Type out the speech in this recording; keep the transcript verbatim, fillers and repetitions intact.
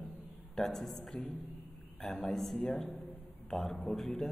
touch screen, M I C R, barcode reader.